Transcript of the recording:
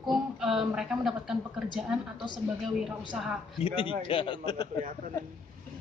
Mereka mendapatkan pekerjaan atau sebagai wirausaha. Enggak, ini emang nggak kelihatan ini.